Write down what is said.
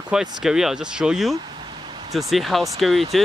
Quite scary. I'll just show you to see how scary it is.